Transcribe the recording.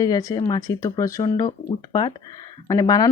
গেছে। মাছি তো প্রচণ্ড উৎপাত, মানে বানানো।